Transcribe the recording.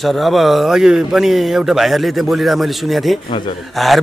Sir अब अघि पनि एउटा भाइहरूले त्यहाँ बोलिरहेको मैले सुनेको थिएँ। हायर।